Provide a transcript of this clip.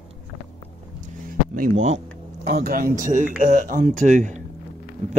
Meanwhile, I'm going to undo